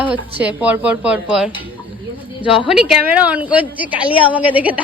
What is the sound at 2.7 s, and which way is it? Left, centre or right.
A woman's voice, centre.